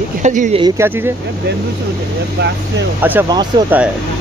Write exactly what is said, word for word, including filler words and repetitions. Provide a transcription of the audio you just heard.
क्या चीज़ है ये? क्या चीज़ है? बेम्बू से होता है, बांस से होता है। अच्छा, बांस से होता है।